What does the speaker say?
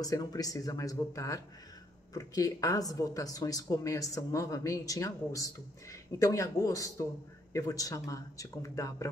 Você não precisa mais votar, porque as votações começam novamente em agosto. Então, em agosto, eu vou te chamar, te convidar para